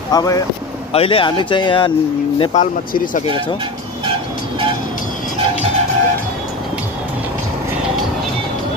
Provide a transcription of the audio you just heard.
अब अहिले हामी चाहिँ यहाँ नेपालमा छिरिसकेका छौँ।